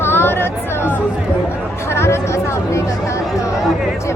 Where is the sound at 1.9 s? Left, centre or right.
Left.